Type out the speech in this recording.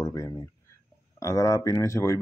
रुपये में। अगर आप इनमें से कोई।